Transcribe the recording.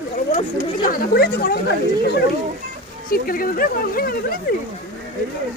বড় বড় ফুল হয়েছে, গাঁদা ফুল হয়েছে গরমকালে। শীতকালে গাঁদা ফুল, গরমকালে গাঁদা ফুল হয়েছে।